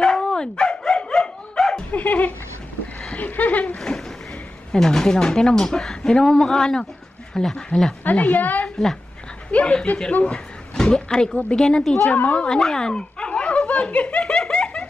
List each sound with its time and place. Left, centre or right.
0.0 s dog: centre
1.9 s a woman's voice: left
4.7 s a woman's voice: centre
8.0 s a woman's voice: left
8.6 s a sound: centre
9.5 s a woman's voice: left
12.1 s a woman's voice: left
12.4 s dog: centre